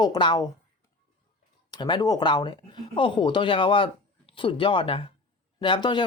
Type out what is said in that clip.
อกเรา เห็นไหมดูอกเราเนี่ยโอ้โหต้องใช้คำว่าสุดยอดนะครับต้องใช้